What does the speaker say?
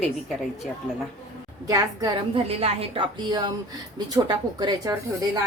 Gravy करायची आपल्याला. Gas गरम झालेला आहे. आपली मी छोटा कुकर याच्यावर ठेवलेला.